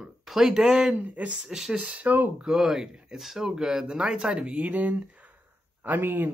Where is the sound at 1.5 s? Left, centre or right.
Centre.